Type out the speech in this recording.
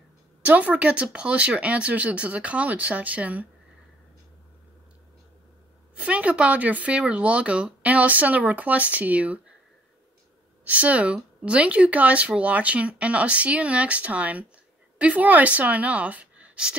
Don't forget to post your answers into the comment section. Think about your favorite logo and I'll send a request to you. So, thank you guys for watching and I'll see you next time. Before I sign off, stay